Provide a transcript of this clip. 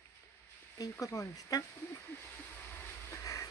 っていうことでした。